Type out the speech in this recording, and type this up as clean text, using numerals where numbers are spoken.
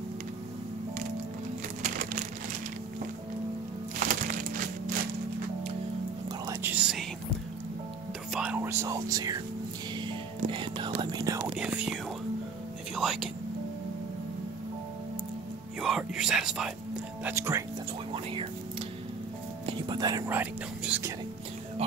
I'm gonna let you see the final results here, and let me know if you like it. You're satisfied. That's great. That's what we want to hear. Can you put that in writing? No, I'm just kidding.